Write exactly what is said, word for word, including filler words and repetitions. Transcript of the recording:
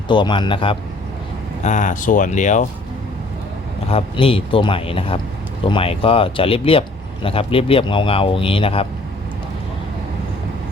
ตัวมันนะครับ อ่าส่วนเดี๋ยว นะครับนี่ตัวใหม่นะครับ ตัวใหม่ก็จะเรียบๆนะครับ เรียบๆเงาๆอย่างนี้นะครับ